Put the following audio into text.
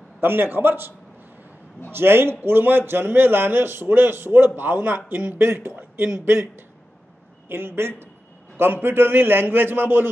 તમને ખબર છે, જૈન કુળમાં જન્મેલાને સોળે સોળ ભાવના ઇનબિલ્ટ હોય. ઇનબિલ્ટ, ઇનબિલ્ટ, કમ્પ્યુટરની લેંગ્વેજમાં બોલું.